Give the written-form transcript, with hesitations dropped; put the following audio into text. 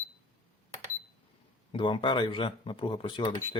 2 ампера, і вже напруга просіла до 4.